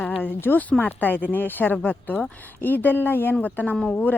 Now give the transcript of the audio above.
Juice ಮಾಡ್ತಾಯಿದ್ದೀನಿ, ಶರ್ಬತ್ತು. ಇದೆಲ್ಲ ಏನು ಗೊತ್ತಾ, ನಮ್ಮ ಊರ.